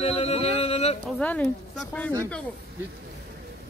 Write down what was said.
غزالي. Ça fait 8 euros.